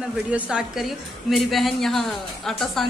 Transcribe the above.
मैं video start करी हूँ। मेरी बहन यहाँ आटा सान।